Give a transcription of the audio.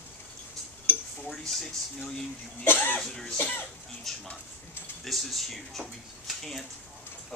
46 million unique visitors each month. This is huge. We can't